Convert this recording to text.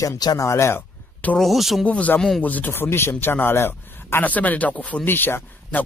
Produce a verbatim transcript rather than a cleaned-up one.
Mchana wa leo turuhusu nguvu za Mungu zitufundishe mchana wa leo. Anasema nitakufundisha na.